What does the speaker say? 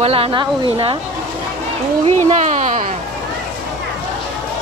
Wala na, uwi na. Uwi na!